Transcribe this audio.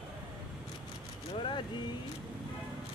Nora ji.